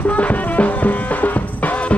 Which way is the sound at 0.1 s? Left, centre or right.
Left.